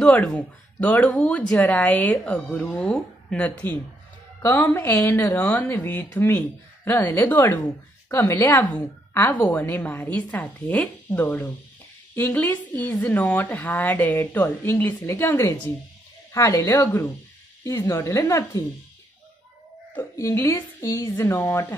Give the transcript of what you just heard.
દોડવું. દોડવું જરાય અઘરું નથી. Come and run with me. Run એટલે દોડવું, કમ એટલે આવવું, આવો અને મારી સાથે દોડો. English is not hard at all. English એટલે કે અંગ્રેજી, હાર્ડ એટલે અઘરું, is not એટલે નથી. તો English is not.